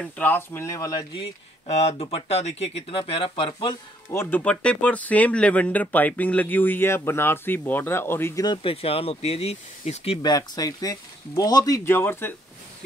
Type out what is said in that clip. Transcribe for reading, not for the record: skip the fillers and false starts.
Contrast मिलने वाला है जी। दुपट्टा देखिए कितना प्यारा पर्पल, और दुपट्टे पर same lavender piping लगी हुई है, बनारसी बॉर्डर है, ओरिजिनल पहचान होती है जी इसकी बैक साइड से। बहुत ही जबरदस्त।